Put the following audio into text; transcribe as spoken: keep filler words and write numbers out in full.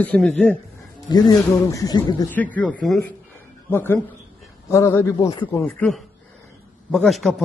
Sesimizi geriye doğru şu şekilde çekiyorsunuz. Bakın, arada bir boşluk oluştu. Bagaj kapağı.